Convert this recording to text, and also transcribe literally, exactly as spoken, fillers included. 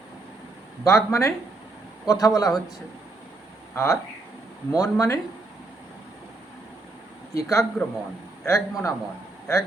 বাক মানে কথা বলা হচ্ছে, আর মন মানে একাগ্র মন, একমনা মন, এক।